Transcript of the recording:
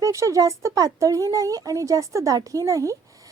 पेक्षा जास्त पातळही नाही आणि जास्त दाटही नाही.